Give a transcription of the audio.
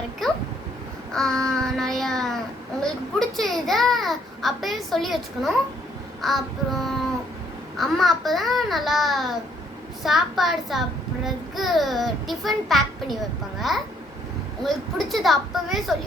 வரைக்கும் நிறையா உங்களுக்கு பிடிச்ச இதை அப்போவே சொல்லி வச்சுக்கணும். அப்புறம் அம்மா அப்போ தான் நல்லா சாப்பாடு சாப்பிட்றதுக்கு டிஃபன் பேக் பண்ணி வைப்பாங்க. உங்களுக்கு பிடிச்சது அப்போவே சொல்லி.